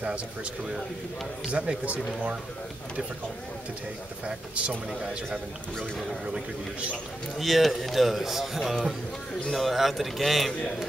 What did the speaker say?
For his career. Does that make this even more difficult to take, the fact that so many guys are having really, really, really good years? Yeah, it does. You know, after the game,